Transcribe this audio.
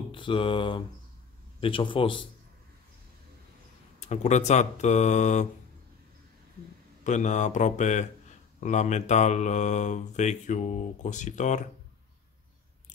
Deci a fost. Am curățat până aproape la metal vechiul cositor.